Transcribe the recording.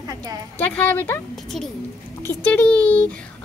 क्या खाया बेटा? खिचड़ी। खिचड़ी।